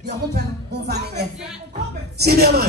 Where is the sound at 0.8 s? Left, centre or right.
Right.